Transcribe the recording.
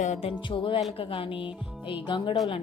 దాని చోవు వెలక కానీ ఈ గంగడోలు.